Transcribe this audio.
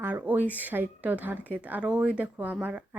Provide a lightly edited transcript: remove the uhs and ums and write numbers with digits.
আর ওই সাইডটাও ধান ক্ষেত। আর ওই দেখো আমার।